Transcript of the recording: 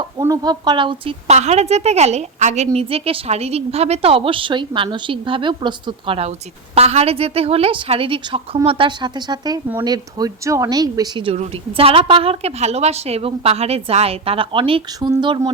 অনুভব করা উচিত। পাহাড়ে যেতে গেলে আগে নিজেকে শারীরিকভাবে তো অবশ্যই, মানসিকভাবেও প্রস্তুত করা উচিত। পাহাড়ে যেতে হলে শারীরিক সক্ষমতার সাথে সাথে মনের ধৈর্য অনেক বেশি জরুরি। যারা পাহাড়কে ভালোবাসে এবং পাহাড়ে যায় তারা অনেক সুন্দর।